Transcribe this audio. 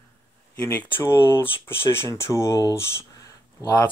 Unique tools, precision tools, lots.